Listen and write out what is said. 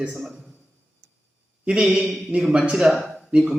చేస్తున్నది. ఇది నీకు మంచిదా? నీ?